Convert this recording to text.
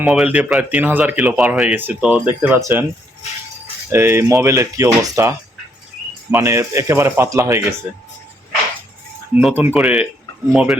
Mobile দিয়ে প্রায় 3000 kilo পার হয়ে গেছে। তো দেখতে পাচ্ছেন এই মোবাইলের কি অবস্থা, মানে একেবারে পাতলা হয়ে গেছে। নতুন করে মোবাইল।